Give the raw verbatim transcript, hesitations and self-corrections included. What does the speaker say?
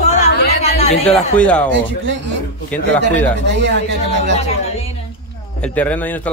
¿Quién te las cuida o? ¿Quién te las cuida? El terreno ahí no está.